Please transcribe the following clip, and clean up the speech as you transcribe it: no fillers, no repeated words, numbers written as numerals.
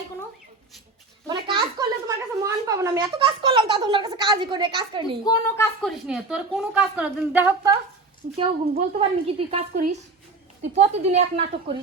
কোনো মানে কাজ করলে তোমার কাছে মন পাবো না। আমি এত কাজ করলাম, তা তোমার কাছে কাজই করে কাজ করিনি। কোনো কাজ করিস না, তোর কোনো কাজ করার দেখ তো কেউ বলতে পারেনি কি তুই কাজ করিস? তুই প্রতিদিন এক নাটক করিস।